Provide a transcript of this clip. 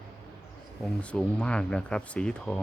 องค์สูงมากนะครับ สีทอง